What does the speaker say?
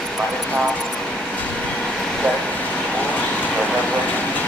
50 Servisní vůz je řazený.